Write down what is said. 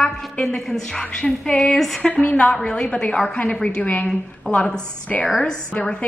Back in the construction phase. I mean, not really, but they are kind of redoing a lot of the stairs. There were things